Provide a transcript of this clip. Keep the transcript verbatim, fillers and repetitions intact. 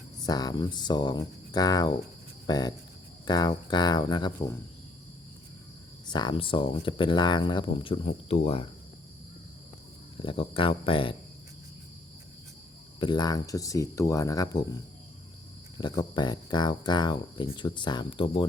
สาม สอง เก้า แปด เก้า เก้า นะครับผม สาม สอง จะเป็นล่างนะครับผมชุด หก ตัว แล้วก็ เก้า แปด เป็นล่างชุด สี่ ตัวนะครับผม แล้วก็ แปด เก้า เก้า เป็นชุด สาม ตัวบน